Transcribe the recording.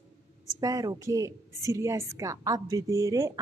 Spero che si riesca a vedere.